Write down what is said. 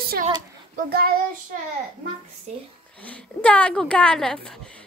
Gogale še Maxi. Da, Gogalev.